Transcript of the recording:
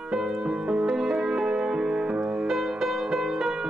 (no speech)